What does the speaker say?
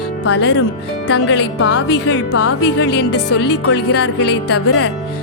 பலரும் தங்களை பாவிகள் பாவிகள் என்று சொல்லிக் கொள்கிறார்களே தவிர,